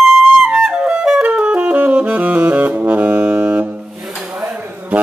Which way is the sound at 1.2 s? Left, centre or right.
Centre.